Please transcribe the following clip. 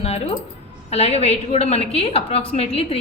ఉన్నారు. అలాగే వెయిట్ కూడా మనకి అప్రాక్సిమేట్లీ 3.